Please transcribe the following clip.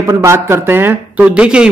अपन बात करते हैं तो देखिए।